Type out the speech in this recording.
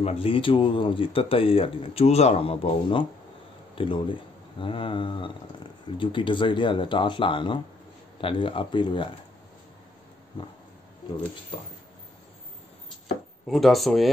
မှာလေးကြိုးလုံးကြည့်တက်တက်ရရဒီနဲ့ကြိုးစားတော့မပေါ်ဘူးနော်။ဒီလိုလေးအာယူကီဒီဇိုင်းလေးကလည်းတအားလှနော်။ဒါလေးအပေးလို့ရတယ်နော်။ဒီလိုလေးဖြစ်သွားတယ်။အခုဒါဆိုရင်။